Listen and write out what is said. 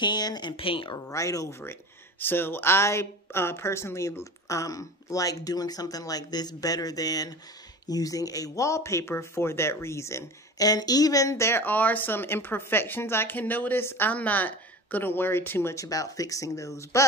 Can and paint right over it. So I personally like doing something like this better than using a wallpaper for that reason. And even there are some imperfections I can notice, I'm not going to worry too much about fixing those. But